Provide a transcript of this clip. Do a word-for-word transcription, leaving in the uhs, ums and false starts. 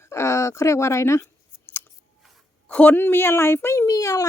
เอ่อเขาเรียกว่าอะไรนะ ขนมีอะไรไม่มีอะไร